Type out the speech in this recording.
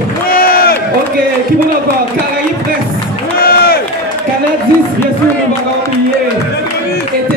Ok, ki moun ankò? Caraïbes Presse. Canal 10, bien sûr, nou pa ka oubliyé. Et